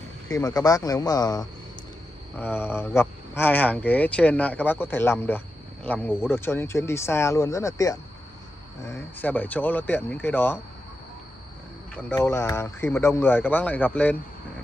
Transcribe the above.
Khi mà các bác nếu mà gập hai hàng ghế trên lại, các bác có thể nằm được, nằm ngủ được cho những chuyến đi xa luôn, rất là tiện. Đấy, xe 7 chỗ nó tiện những cái đó. Còn đâu là khi mà đông người các bác lại gập lên.